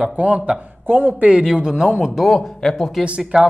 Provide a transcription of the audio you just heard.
A conta, como o período não mudou, é porque esse K